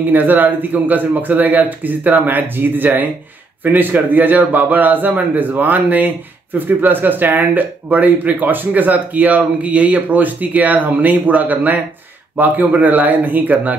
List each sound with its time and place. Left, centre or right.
0.0 s speech: right